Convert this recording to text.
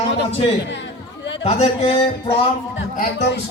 আছে তাদেরকে প্রম্পট একদম।